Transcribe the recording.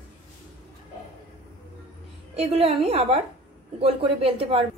এগুলো আমি আবার গোল করে বেলতে পারবো।